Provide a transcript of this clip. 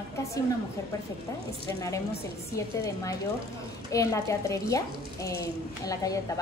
Casi una mujer perfecta. Estrenaremos el 7 de mayo en la Teatrería, en la calle de Tabasco.